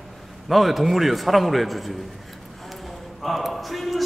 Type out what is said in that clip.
나 왜 동물이에요? 사람으로 해주지. 아, 프리브.